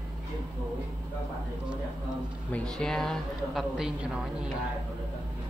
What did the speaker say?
Mình sẽ đặt tên cho nó như.